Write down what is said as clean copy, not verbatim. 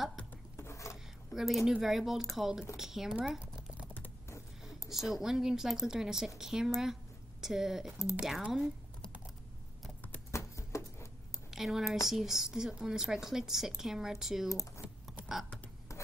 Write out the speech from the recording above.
Up. We're gonna make a new variable called camera. So when green flag clicked, we're gonna set camera to down. And when I receive this, when this right clicked, set camera to up.